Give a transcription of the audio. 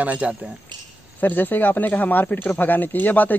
कहना चाहते हैं? सर जैसे कि आपने कहा मारपीट कर भगाने की, ये बात।